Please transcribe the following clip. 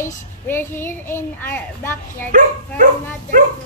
We're here in our backyard for another.